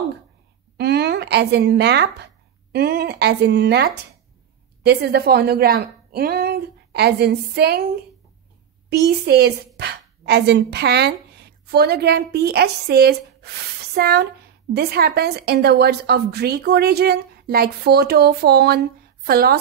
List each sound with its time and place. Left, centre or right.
0.7 s a woman's voice: right
8.9 s a woman's voice: right